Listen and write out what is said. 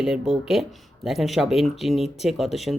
বউকে। দেখেন সব এন্ট্রি নিচ্ছে, কত সুন্দর।